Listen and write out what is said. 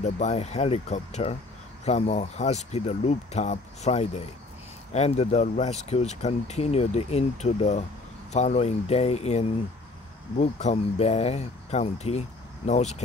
By helicopter from a hospital rooftop Friday, and the rescues continued into the following day in Bukombe County, North.